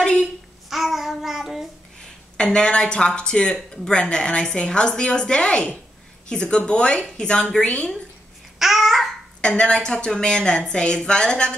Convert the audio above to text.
And then I talk to Brenda and I say, how's Leo's day? He's a good boy. He's on green. And then I talk to Amanda and say, is Violet having